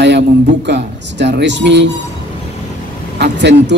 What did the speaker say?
Saya membuka secara resmi Adventure.